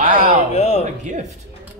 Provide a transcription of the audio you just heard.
Wow, what a gift.